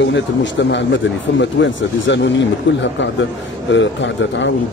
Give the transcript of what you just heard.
مكونات المجتمع المدني، فما توانسة des anonymes كلها قاعدة تعاون.